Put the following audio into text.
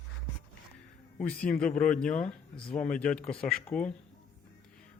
Усім доброго дня! З вами дядько Сашко.